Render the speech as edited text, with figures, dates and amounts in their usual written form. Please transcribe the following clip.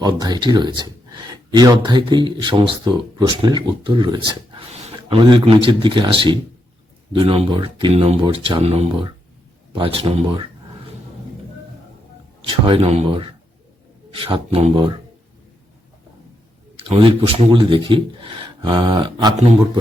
অধ্যায়টি রয়েছে। এই অধ্যায়তেই সমস্ত প্রশ্নের উত্তর রয়েছে। আমরা যদি নিচের দিকে আসি, 2 নম্বর, 3 নম্বর, 4 নম্বর, 5 নম্বর, 6 নম্বর, 7 নম্বর, আমাদের প্রশ্নগুলি দেখি। 8 নম্বর।